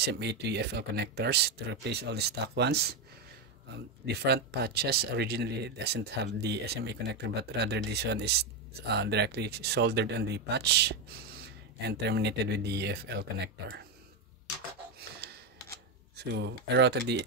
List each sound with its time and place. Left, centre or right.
0.0 s speech: right
4.0 s speech: right
15.0 s a sound: right
16.2 s speech: right